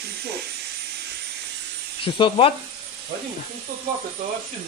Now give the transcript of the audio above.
600 ватт? Вадим, 700 ватт это вообще.